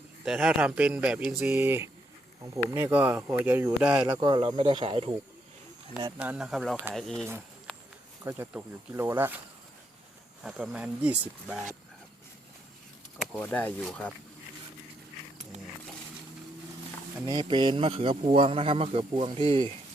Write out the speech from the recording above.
แต่ถ้าทำเป็นแบบอินทรีย์ของผมนี่ก็พอจะอยู่ได้แล้วก็เราไม่ได้ขายถูก ขนาดนั้นนะครับ เราขายเอง ก็จะตกอยู่กิโลละ ประมาณ 20 บาทครับ ก็พอได้อยู่ครับ นี่ อันนี้เป็นมะเขือพวงนะครับมะเขือพวงที่